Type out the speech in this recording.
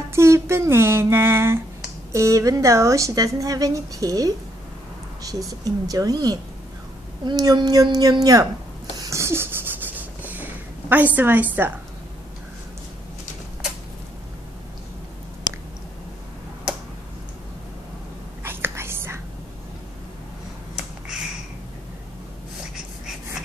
To eat banana. Even though she doesn't have any teeth, she's enjoying it. Yum yum yum yum. 맛있어, 맛있어. 아이고, 맛있어.